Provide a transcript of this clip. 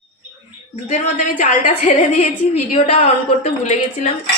দুধের মধ্যে আমি চালটা ছেড়ে দিয়েছি, ভিডিওটা অন করতে ভুলে গেছিলাম।